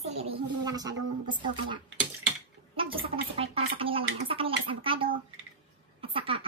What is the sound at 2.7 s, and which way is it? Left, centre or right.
Gargling, centre.